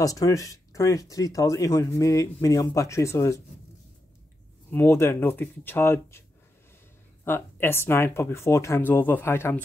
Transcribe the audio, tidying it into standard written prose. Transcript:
Has 23,800 milliamp battery, so it's more than enough. You can charge S9 probably 4 times over, 5 times.